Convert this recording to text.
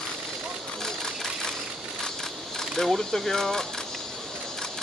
네, 오른쪽이요.